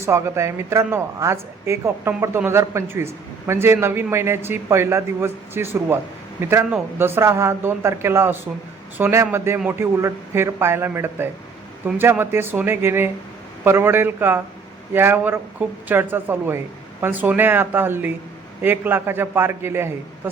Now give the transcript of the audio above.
स्वागत आहे. मित्रांनो, आज 1 ऑक्टोबर 2025 म्हणजे नवीन महिन्याची पहिला दिवसची सुरुवात. मित्रांनो, दसरा हा 2 तारखेला असून सोन्यामध्ये मोठी उलटफेर पाहायला मिळत आहे. तुमच्या मते सोने घेणे परवडेल का, यावर खूप चर्चा चालू आहे. पण सोने आता हल्ली 1 लाखाच्या पार गेले आहे.